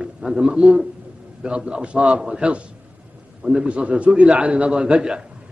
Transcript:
أنت مأمور بغض الأبصار والحرص، والنبي صلى الله عليه وسلم سئل عن النظر الفجأة.